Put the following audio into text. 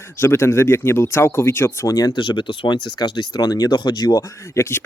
Żeby ten wybieg nie był całkowicie odsłonięty, żeby to słońce z każdej strony nie dochodziło. Jakiś